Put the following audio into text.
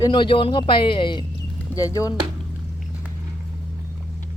ปียโนโยนเข้าไปไอ้อย่าโยน